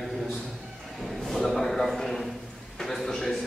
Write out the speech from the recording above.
Podľa paragrafu 260.